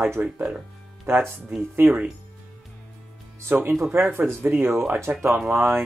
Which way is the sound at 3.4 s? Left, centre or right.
Right.